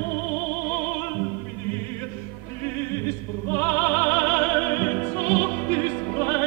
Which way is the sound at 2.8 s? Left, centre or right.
Left.